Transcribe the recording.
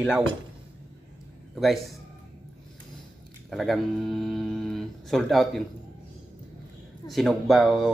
Kinilaw. Ito guys. Talagang sold out yung sinugba.